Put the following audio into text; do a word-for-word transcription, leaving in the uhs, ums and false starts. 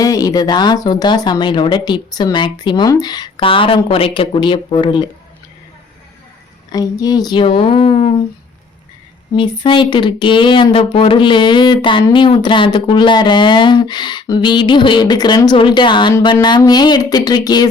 இதுதான் Sudha சமையலோட tips. Maximum காரம் குறைக்கக்கூடிய பொருள். ஐயையோ, மிஸ் ஆயிட்டு இருக்கே அந்த பொருள். தண்ணி ஊத்துறேன் அதுக்குள்ளார. வீடியோ எடுக்கிறேன்னு சொல்லிட்டு ஆன் பண்ணாமையே எடுத்துட்டு இருக்கே.